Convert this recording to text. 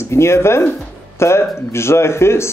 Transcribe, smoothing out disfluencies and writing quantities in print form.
Z gniewem te grzechy.